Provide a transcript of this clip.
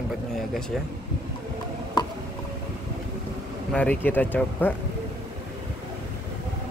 Tempatnya ya guys ya. Mari kita coba.